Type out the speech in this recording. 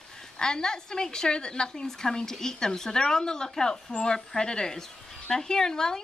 And that's to make sure that nothing's coming to eat them. So they're on the lookout for predators. Now here in Wellington,